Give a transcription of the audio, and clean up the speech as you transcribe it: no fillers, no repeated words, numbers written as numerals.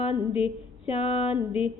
ശാന്തി ശാന്തി.